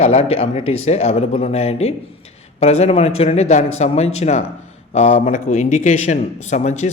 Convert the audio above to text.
అలాంటి అమ్యూనిటీసే అవైలబుల్ ఉన్నాయండి. ప్రజెంట్ మనం చూడండి, దానికి సంబంధించిన మనకు ఇండికేషన్ సంబంధించి.